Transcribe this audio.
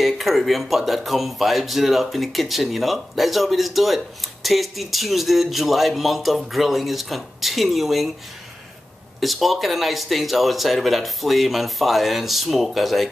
CaribbeanPot.com vibes it up in the kitchen, you know? That's how we just do it. Tasty Tuesday, July month of grilling is continuing. It's all kind of nice things outside with that flame and fire and smoke as I